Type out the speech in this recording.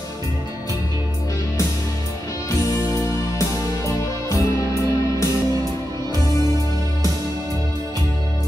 (no speech)